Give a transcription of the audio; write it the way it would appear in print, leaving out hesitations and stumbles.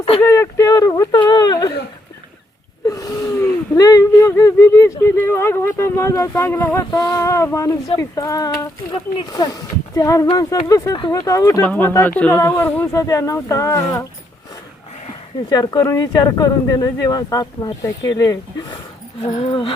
सगळं एकट्यावर होत. लय बिबीस लय वाघ होता माझा, चांगला होता माणूस पिसा. चार माणसात बसत होता, उठत होता, कुणाला वर होऊ सध्या नव्हता. विचार करून विचार करून त्यानं जीवाचा आत्महत्या केले.